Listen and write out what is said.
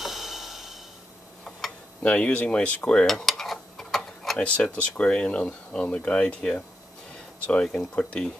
Now using my square, I set the square in on the guide here so I can put the